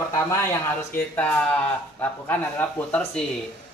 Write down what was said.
Pertama yang harus kita lakukan adalah putar si.